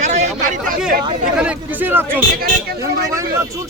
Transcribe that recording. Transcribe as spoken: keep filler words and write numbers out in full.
এখানে কিসের রাজ চলছে? কেন্দ্র বাহিনীর রাজ চলছে।